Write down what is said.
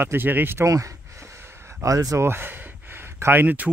Nördliche Richtung, also keine Tour.